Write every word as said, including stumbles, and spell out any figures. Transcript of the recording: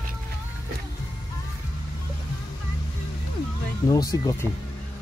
No, si Goti.